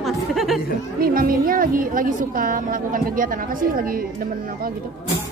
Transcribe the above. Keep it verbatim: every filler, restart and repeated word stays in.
Nih, Mami Nia lagi lagi suka melakukan kegiatan apa sih? Lagi demen apa gitu?